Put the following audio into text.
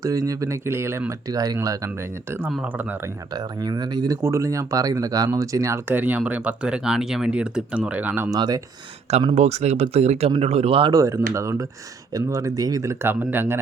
കഴിഞ്ഞ് പിന്നെ കിളികളെയും മറ്റു കാര്യങ്ങളൊക്കെ കണ്ടു കഴിഞ്ഞിട്ട് നമ്മളവിടെ നിന്ന് ഇറങ്ങി കേട്ടോ. ഇറങ്ങി ഇതിന് കൂടുതൽ ഞാൻ പറയുന്നില്ല. കാരണം എന്ന് വെച്ച് കഴിഞ്ഞാൽ ആൾക്കാർ ഞാൻ പറയും 10 പേരെ കാണിക്കാൻ വേണ്ടി എടുത്തിട്ടെന്ന് പറയും. കാരണം ഒന്നാമതെ കമൻറ്റ് ബോക്സിലൊക്കെ ഇപ്പോൾ തെറി കമൻറ്റുകൾ ഒരുപാട് വരുന്നുണ്ട്. അതുകൊണ്ട് എന്ന് പറഞ്ഞ് ദയവ് ഇതിൽ കമൻറ്റ് അങ്ങനെ.